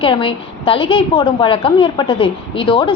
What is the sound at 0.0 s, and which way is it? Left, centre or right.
A woman's voice, left.